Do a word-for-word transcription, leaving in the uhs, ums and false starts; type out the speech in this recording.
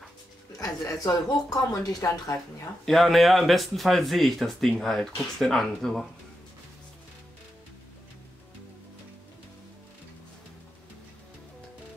Also er soll hochkommen und dich dann treffen, ja? Ja, naja, im besten Fall sehe ich das Ding halt. Guck's denn an. So.